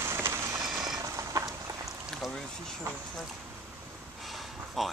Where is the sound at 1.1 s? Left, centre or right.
Right.